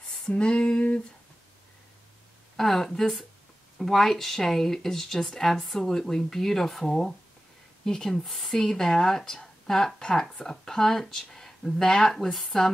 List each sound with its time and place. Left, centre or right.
0.3 s female singing: left
2.5 s speech: centre